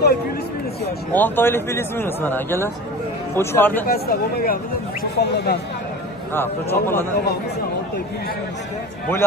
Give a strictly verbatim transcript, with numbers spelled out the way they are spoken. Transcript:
Oy плюс минус yoshi. Olti oylik плюс минус mana, akalar. Qo'chqorni Tepasida bo'lmaganmiz, cho'ponlardan. Ha, cho'ponlardan. Olti oy плюс минус ga. Bo'ylari.